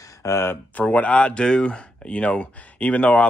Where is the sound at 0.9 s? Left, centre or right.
Left.